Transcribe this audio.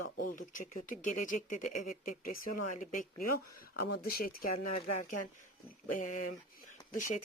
Oldukça kötü. Gelecekte de evet depresyon hali bekliyor ama dış etkenler derken dış